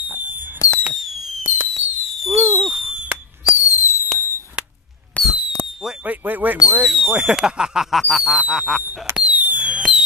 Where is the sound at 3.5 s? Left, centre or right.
Left.